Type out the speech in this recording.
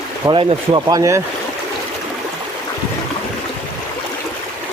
Kolejne przyłapanie.